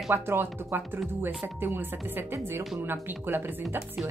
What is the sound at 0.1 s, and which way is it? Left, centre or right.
Speech, right.